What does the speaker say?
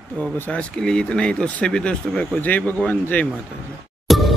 तो बस आज के लिए इतना ही। तो सभी दोस्तों भाई को जय भगवान, जय माता दी।